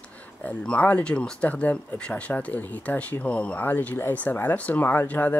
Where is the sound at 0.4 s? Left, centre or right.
Centre.